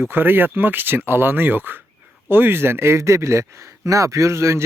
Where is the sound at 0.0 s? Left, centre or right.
Right.